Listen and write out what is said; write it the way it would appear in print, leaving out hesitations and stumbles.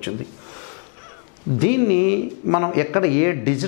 వచ్చింది. దీన్ని మనం ఎక్కడ ఏ డిజిట్